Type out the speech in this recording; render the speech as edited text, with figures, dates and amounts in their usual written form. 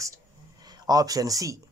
Option C.